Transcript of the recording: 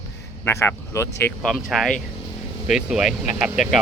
นะครับรถเช็คพร้อมใช้ สวยๆนะครับจะเก่า